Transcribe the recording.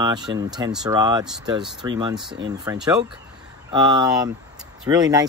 and 10 Syrah. It does 3 months in French oak. It's really nice.